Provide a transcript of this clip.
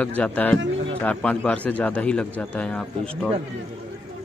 लग जाता है, 4-5 बार से ज़्यादा ही लग जाता है यहाँ पे स्टॉल।